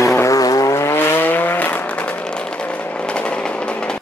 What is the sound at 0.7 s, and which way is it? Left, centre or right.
Vehicle, left.